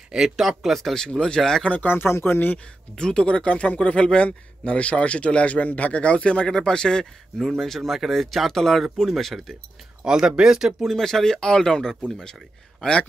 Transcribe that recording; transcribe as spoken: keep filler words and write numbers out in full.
এই top class কালেকশনগুলো। যারা এখনও কনফার্ম করেননি, দ্রুত করে কনফার্ম করে ফেলবেন, নাহলে সরাসরি চলে আসবেন ঢাকা গাউসিয়া মার্কেটের পাশে নূর ম্যানশন মার্কেটের চারতলার পূর্ণিমা শাড়িতে। All the best Purnima sari, allrounder Purnima sari. আর এক।